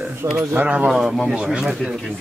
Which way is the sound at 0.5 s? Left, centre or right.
Right.